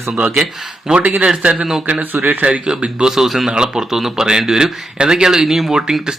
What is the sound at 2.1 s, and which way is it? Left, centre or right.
Speech, right.